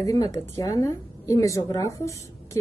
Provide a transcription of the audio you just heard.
Δήμα Τατιάνα, είμαι ζωγράφος.